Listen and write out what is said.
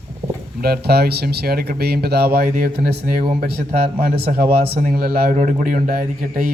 നമ്മുടെ കർത്താവ് ഈശോമിശിഹായുടെ കൃപയും പിതാവായ ദൈവത്തിന്റെ സ്നേഹവും പരിശുദ്ധാത്മാവിന്റെ സഹവാസം നിങ്ങളെല്ലാവരോടും കൂടി ഉണ്ടായിരിക്കട്ടെ.